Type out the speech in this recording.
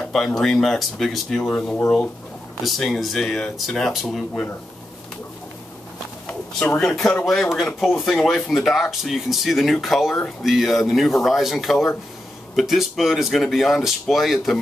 By MarineMax, the biggest dealer in the world. This thing is it's an absolute winner. So we're going to cut away. We're going to pull the thing away from the dock so you can see the new color, the new Horizon color. But this boat is going to be on display at the